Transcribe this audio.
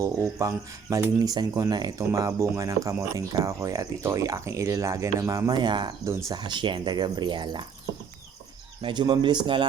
Upang malinisan ko na itong mga bunga ng kamoteng kahoy at ito ay aking ilalaga na mamaya doon sa Hacienda Gabriela. Medyo mabilis nga lang.